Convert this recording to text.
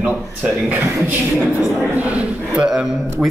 Not to encourage people. But we